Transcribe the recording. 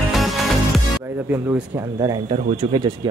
Guys अभी हम लोग इसके अंदर एंटर हो चुके हैं, जैसे कि।